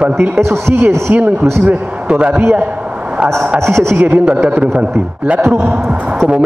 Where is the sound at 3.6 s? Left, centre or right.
Right.